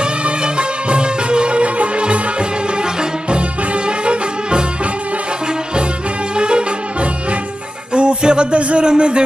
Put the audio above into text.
Ufiɣ-d azrem deg